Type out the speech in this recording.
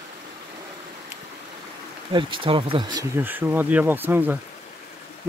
Her iki tarafı da çekiyor. Şu vadiye baksanıza.